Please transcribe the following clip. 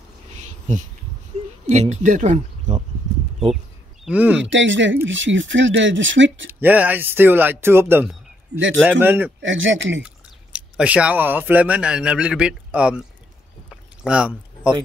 Eat that one. No. Oh. You taste you feel the sweet? Yeah, I still like two of them. That's lemon. Two. Exactly. A shower of lemon and a little bit of.